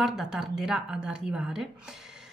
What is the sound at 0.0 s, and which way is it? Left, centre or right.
A woman's voice, centre.